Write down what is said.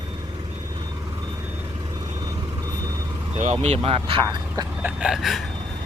เดี๋ยวเอามีดมาถาก